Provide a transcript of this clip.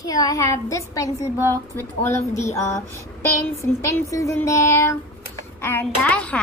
Here I have this pencil box with all of the pens and pencils in there, and I